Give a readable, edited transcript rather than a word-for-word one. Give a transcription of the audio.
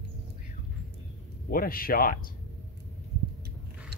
What a shot.